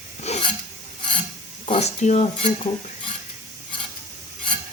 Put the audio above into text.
কস্টলিও আছে খুব।